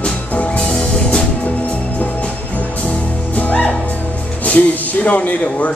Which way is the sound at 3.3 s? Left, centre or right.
Left.